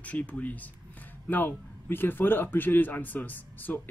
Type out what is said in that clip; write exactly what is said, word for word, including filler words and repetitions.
Three pulleys. Now, we can further appreciate these answers. So.